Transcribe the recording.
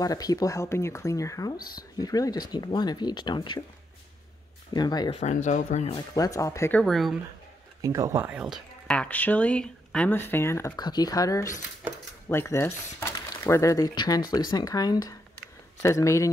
Lot of people helping you clean your house. You really just need one of each, don't you? You invite your friends over and you're like, let's all pick a room and go wild. Actually, I'm a fan of cookie cutters like this, where they're the translucent kind. It says made in